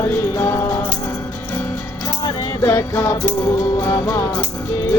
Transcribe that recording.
না। দেখাবো আমার।